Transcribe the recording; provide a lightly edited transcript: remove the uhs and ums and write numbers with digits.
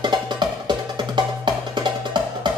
(no speech)